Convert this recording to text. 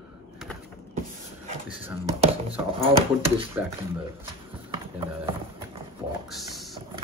This is unboxing. So I'll put this back in the box.